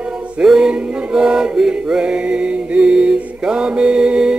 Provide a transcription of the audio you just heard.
Sing the glad refrain, he's coming.